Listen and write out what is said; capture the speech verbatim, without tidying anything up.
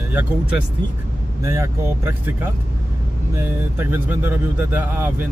Jako uczestnik, nie jako praktykant. Tak więc będę robił D D A, więc.